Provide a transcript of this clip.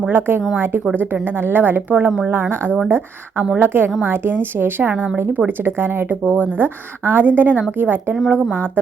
മുള്ളൊക്കെ അങ്ങ് മാറ്റി കൊടുത്തിട്ടുണ്ട്. നല്ല വലിപ്പമുള്ള മുള്ളാണ്, അതുകൊണ്ട് ആ മുള്ളൊക്കെ അങ്ങ് മാറ്റിയതിന് ശേഷമാണ് നമ്മളിനി പൊടിച്ചെടുക്കാനായിട്ട് പോകുന്നത്. ആദ്യം തന്നെ നമുക്ക് ഈ വറ്റൽമുളക് മാത്രം.